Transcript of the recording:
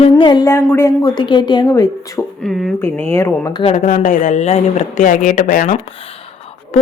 അങ്ങ് എല്ലാം കൂടി അങ്ങ് കുത്തിക്കയറ്റി അങ്ങ് വെച്ചു. പിന്നെ ഈ റൂമൊക്കെ കിടക്കുന്നുണ്ട്. ഇതെല്ലാം ഇനി വൃത്തിയാക്കിയിട്ട് വേണം.